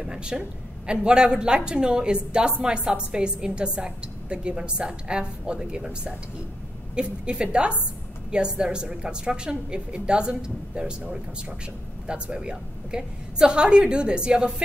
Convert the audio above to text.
Dimension. And what I would like to know is, does my subspace intersect the given set F or the given set E? If it does, yes, there is a reconstruction. If it doesn't, there is no reconstruction. That's where we are, okay? So how do you do this? You have a